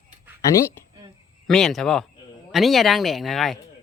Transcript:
อันนี้ แม่นใช่บ่ อันนี้ยาด่างแดงนะไง